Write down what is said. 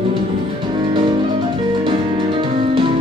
(no speech)